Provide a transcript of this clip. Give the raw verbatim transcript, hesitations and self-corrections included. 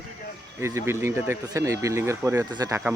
এই যে বিল্ডিংটা দেখতেছেন, এই বিল্ডিংয়ের পরে হতেছে ঢাকা।